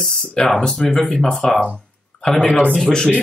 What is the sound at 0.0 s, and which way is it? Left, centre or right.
Speech, centre.